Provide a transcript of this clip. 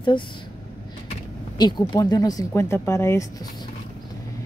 Estos. Y cupón de 1.50 para estos.